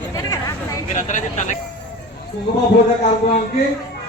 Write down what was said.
కుంకుమ పూజ కార్యక్రమానికి.